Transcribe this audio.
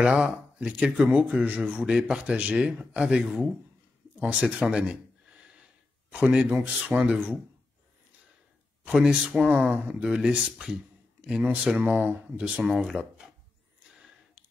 Voilà les quelques mots que je voulais partager avec vous en cette fin d'année. Prenez donc soin de vous. Prenez soin de l'esprit et non seulement de son enveloppe.